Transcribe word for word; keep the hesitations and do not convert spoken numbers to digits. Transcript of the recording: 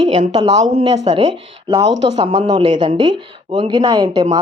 ఎంత లావు ఉన్నా సరే లావుతో సంబంధం లేదండి, వంగినాయంటే.